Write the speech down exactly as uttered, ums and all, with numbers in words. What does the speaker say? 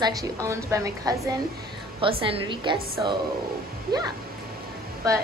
Actually owned by my cousin, Jose Enriquez, so yeah. But